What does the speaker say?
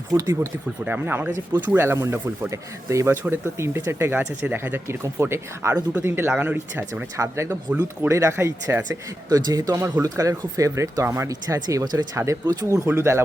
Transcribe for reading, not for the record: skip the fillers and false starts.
ভর্তি ভর্তি ফুল ফোটে। মানে আমার কাছে প্রচুর অ্যালামন্ডা ফুল ফোটে। তো এবছরে তো 3টে 4টে গাছ আছে, দেখা যাক কীরকম ফোটে। আরও দুটো তিনটে লাগানোর ইচ্ছা আছে, মানে ছাদটা একদম হলুদ করে রাখার ইচ্ছা আছে। তো যেহেতু আমার হলুদ কালার খুব ফেভারেট, তো আমার ইচ্ছা আছে এবছরে ছাদে প্রচুর হলুদ।